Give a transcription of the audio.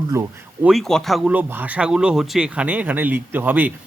উঠলো, ওই কথাগুলো, ভাষাগুলো হচ্ছে এখানে লিখতে হবে।